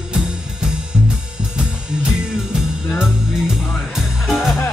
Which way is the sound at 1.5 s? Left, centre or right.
Centre.